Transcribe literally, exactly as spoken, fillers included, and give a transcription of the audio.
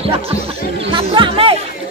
Nabrak, Mek.